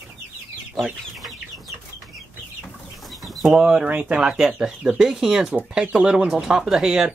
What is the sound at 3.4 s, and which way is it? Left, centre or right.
Speech, right.